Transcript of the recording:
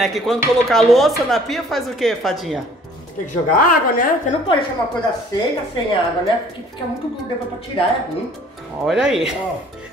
É que quando colocar a louça na pia, faz o quê, Fadinha? Tem que jogar água, né? Você não pode deixar uma coisa seca sem água, né? Porque fica muito duro depois pra tirar, é ruim. Olha aí. Ó.